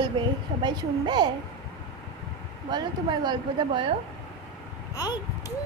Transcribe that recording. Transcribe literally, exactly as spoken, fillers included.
বলবে, সবাই শুনবে? বলো তোমার গল্পটা বলো।